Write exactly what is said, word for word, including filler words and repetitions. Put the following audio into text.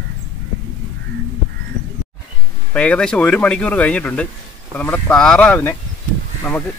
അപ്പോൾ ഏകദേശം ഒരു മണിക്കൂർ കഴിഞ്ഞിട്ടുണ്ട്. അപ്പോൾ നമ്മുടെ താറാവിനെ നമുക്ക്